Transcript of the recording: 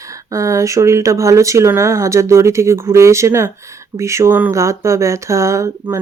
শরীরটা ভালো ছিল না, হাজারদুয়ারি থেকে ঘুরে এসে না ভীষণ গা হাত পা ব্যথা।